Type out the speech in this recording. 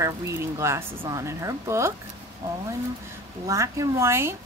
Her reading glasses on in her book, all in black and white.